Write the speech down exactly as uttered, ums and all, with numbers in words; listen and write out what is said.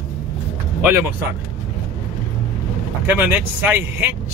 Olha, moçada, a caminhonete sai retinha.